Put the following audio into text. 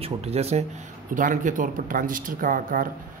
छोटे। जैसे उदाहरण के तौर पर ट्रांजिस्टर का आकार।